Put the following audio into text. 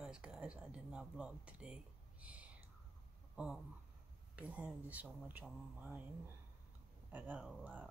Guys, I did not vlog today. Been having this so much on my mind. I got a lot.